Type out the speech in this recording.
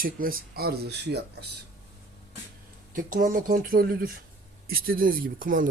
Çekmez, arıza ışığı yakmaz. Tek kumanda kontrollüdür. İstediğiniz gibi kumanda.